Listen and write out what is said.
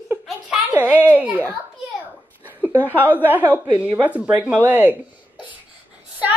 I'm trying to help you. How is that helping? You're about to break my leg. Sorry.